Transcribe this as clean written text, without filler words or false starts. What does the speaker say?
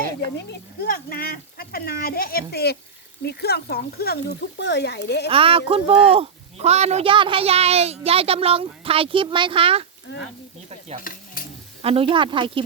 เดี๋ยวนี้มีเครื่องนะ พัฒนาเด้ FC มีเครื่องสองเครื่องยูทูบเบอร์ใหญ่เด้ คุณปูขออนุญาตให้ยายจำลองถ่ายคลิปไหมคะ มีตะเกียบ อนุญาตถ่ายคลิป